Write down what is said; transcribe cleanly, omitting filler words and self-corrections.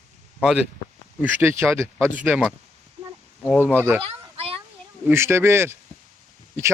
Hadi. 3'te 2 hadi. Hadi Süleyman. Olmadı. Ayağımı yere vurdum. 3'te 1. 2.